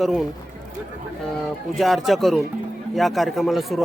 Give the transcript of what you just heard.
करून पूजा अर्चा करून या कार्यक्रमाला सुरुवात.